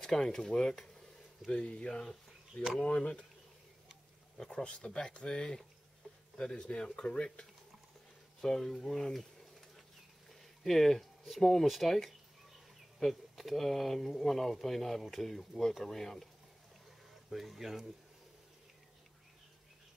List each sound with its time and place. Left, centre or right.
0.0 s speech: centre
4.6 s speech: left
6.5 s speech: left
8.4 s speech: centre
10.4 s speech: centre
17.3 s speech: centre